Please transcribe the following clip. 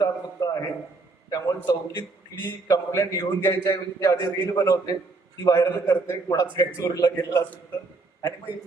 सुद्धा आहे. त्यामुळे चौकीत कुठली कंप्लेंट लिहून घ्यायच्या ऐवजी ती आधी रील बनवते, ती व्हायरल करते, कोणाचं काही चोरीला गेलेलं असेल तर, आणि मग.